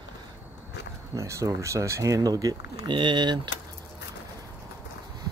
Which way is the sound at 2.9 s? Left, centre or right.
Right.